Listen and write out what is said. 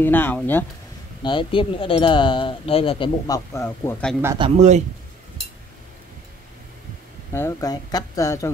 Thế nào nhé. Đấy, tiếp nữa đây là cái bộ bọc của cành 380. Đấy, cái cắt ra cho.